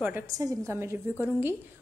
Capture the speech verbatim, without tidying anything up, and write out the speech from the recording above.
Products हैं जिनका मैं रिव्यू करूंगी।